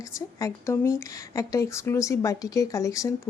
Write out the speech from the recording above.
একদমই একটা এক্সক্লুসিভ বাটিকের কালেকশন।